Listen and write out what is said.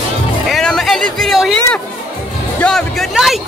And I'm gonna end this video here. Y'all have a good night.